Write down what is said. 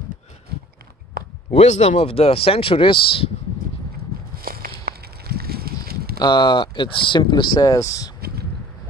Wisdom of the centuries, it simply says,